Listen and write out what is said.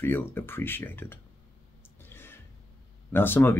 Feel appreciated. Now, some of